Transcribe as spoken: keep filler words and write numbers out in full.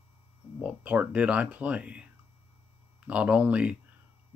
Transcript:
What part did I play? Not only